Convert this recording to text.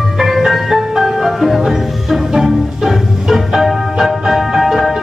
(no speech)